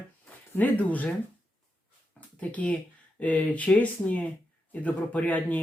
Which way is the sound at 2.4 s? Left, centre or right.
Left.